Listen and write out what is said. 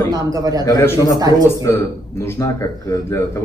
Нам говорят, Говорят, что она просто нужна как для того,